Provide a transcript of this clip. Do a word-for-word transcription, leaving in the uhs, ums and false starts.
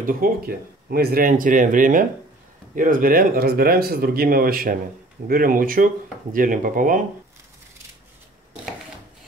В духовке мы зря не теряем время и разбираем, разбираемся с другими овощами. Берем лучок, делим пополам.